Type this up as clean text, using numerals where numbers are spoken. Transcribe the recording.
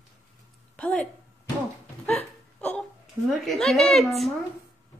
Pull it. Oh. Oh. Look at that, Mama.